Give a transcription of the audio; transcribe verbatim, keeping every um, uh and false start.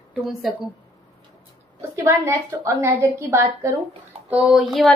ढूंढ सकूँ। उसके बाद नेक्स्ट ऑर्गेनाइजर की बात करूँ तो ये वाला।